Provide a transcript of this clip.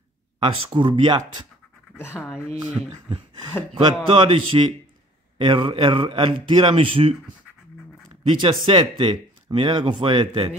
A scurbiat. Dai. 14 al tiramisù. 17 Mirella con fuori le tette.